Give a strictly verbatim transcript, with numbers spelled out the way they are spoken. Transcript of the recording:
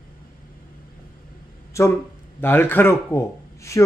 좀 날카롭고.